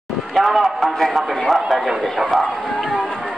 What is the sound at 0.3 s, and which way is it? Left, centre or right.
A man's voice, centre.